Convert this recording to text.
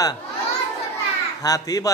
हाथी।